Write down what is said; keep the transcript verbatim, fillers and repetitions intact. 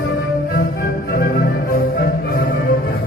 (no speech)